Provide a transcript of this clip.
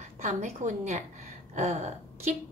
ทำให้คุณเนี่ย คิด